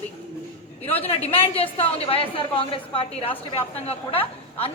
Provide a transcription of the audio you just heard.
ఈ రోజున డిమాండ్ చేస్తా ఉంది వైఎస్ఆర్ కాంగ్రెస్ పార్టీ రాష్ట్ర వ్యాప్తంగా కూడా.